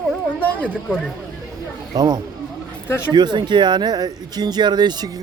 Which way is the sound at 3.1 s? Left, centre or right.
Right.